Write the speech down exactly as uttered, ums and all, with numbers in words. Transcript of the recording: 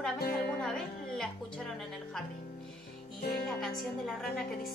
Seguramente alguna vez la escucharon en el jardín. Y es la canción de la rana que dice: